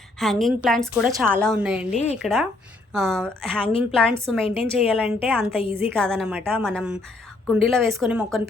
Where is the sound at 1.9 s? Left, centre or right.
Left.